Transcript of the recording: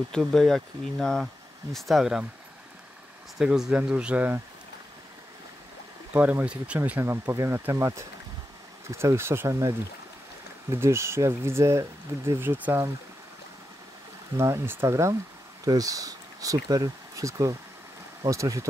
YouTube, jak i na Instagram. Z tego względu, że parę moich takich przemyśleń wam powiem na temat tych całych social media. Gdyż jak widzę, gdy wrzucam na Instagram, to jest super, wszystko ostro się to.